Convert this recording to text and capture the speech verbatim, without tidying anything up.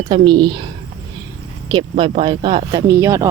จะมี เก็บบ่อยๆ ก็จะมียอด